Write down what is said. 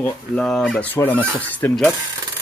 Soit la Master System Jap.